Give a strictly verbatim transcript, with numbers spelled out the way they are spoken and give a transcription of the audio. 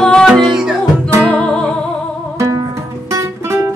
El mundo.